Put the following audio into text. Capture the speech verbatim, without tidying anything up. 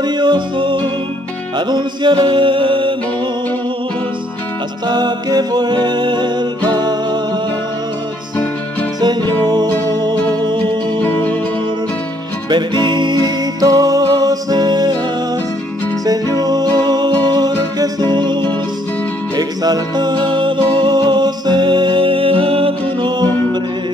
Glorioso anunciaremos hasta que vuelvas, Señor. Bendito seas, Señor Jesús, exaltado sea tu nombre.